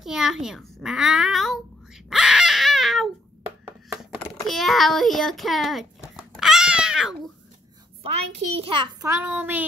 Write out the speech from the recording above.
Get out here. Meow. Meow. Get out of here, cat. Meow. Find kitty cat. Follow me.